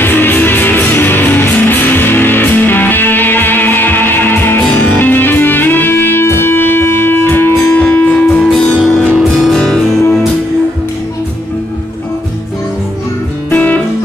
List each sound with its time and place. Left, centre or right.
0.0 s music: left
8.7 s music: centre
13.5 s music: left